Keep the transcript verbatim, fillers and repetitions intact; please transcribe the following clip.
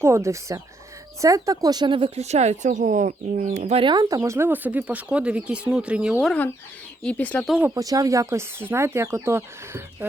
Пошкодився. Це також я не виключаю цього м, варіанта, можливо, собі пошкодив якийсь внутрішній орган і після того почав якось, знаєте, як ото.